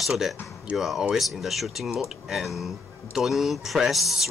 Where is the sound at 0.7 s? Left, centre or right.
Centre.